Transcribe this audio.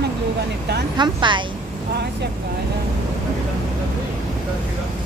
Naglugan itan? Hampay. Ah, siya kaya.